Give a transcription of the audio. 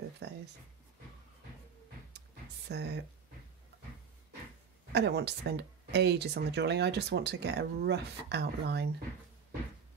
Of those. So I don't want to spend ages on the jewelling, I just want to get a rough outline.